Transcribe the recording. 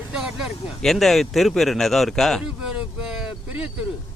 இருக்குங்க. எந்த தெரு பேர் என்ன ஏதாவது இருக்கா? தெரு பேரு பெரிய தெரு.